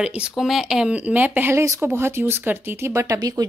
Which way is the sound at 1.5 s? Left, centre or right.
Right.